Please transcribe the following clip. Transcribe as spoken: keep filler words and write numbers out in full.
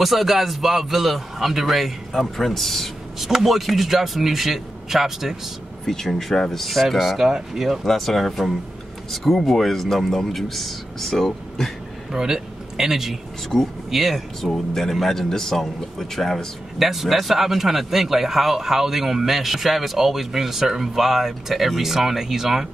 What's up, guys? It's Bob Villa. I'm DeRay. I'm Prince. Schoolboy Q just dropped some new shit. Chopsticks. Featuring Travis, Scott. Travis Scott, yep. The last song I heard from Schoolboy is Num Num Juice. So. Bro, that energy. School? Yeah. So then imagine this song with Travis. That's that's what I've been trying to think, like how, how they gonna mesh. Travis always brings a certain vibe to every Yeah. song that he's on.